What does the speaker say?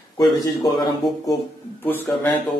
कोई भी चीज को अगर हम बुक को पुश कर रहे हैं तो।